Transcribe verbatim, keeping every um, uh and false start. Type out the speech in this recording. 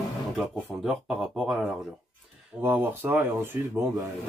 Donc la profondeur par rapport à la largeur. On va avoir ça et ensuite, bon, ben,